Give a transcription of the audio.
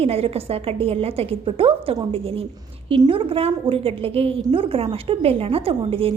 ಏನಾದರೂ ಕಸ ಕಡ್ಡಿ ಎಲ್ಲ ತೆಗೆದ್ಬಿಟ್ಟು ತೊಗೊಂಡಿದ್ದೀನಿ. 200 ಗ್ರಾಮ್ ಹುರಿಗಡಲೆಗೆ 200 ಗ್ರಾಮಷ್ಟು ಬೆಲ್ಲನ ತೊಗೊಂಡಿದ್ದೀನಿ.